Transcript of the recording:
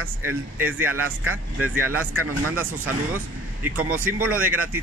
Él es de Alaska, desde Alaska nos manda sus saludos y como símbolo de gratitud.